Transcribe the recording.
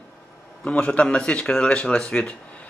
Тому що там насічка залишилась від.